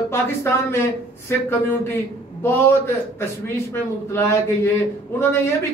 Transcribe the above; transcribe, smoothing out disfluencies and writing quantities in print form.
पाकिस्तान में सिख कम्युनिटी बहुत तशवीश में मुब्तला है कि ये उन्होंने ये भी।